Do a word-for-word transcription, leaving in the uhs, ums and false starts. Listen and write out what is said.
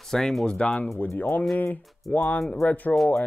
Same was done with the Omni One Retro.